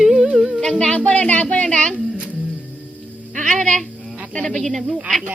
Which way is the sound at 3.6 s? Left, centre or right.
Centre.